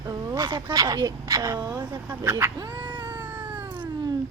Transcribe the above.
โอ้แซ่บครับเอาอีกโอ้แซ่บครับเอาอีก